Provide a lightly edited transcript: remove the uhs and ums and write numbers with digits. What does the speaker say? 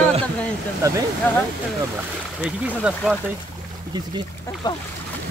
Tá bem, tá bem. Tá bem? Aham, tá bom. E o que que é isso nas costas aí? O que que é isso aqui?